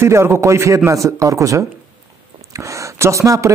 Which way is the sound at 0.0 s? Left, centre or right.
Right.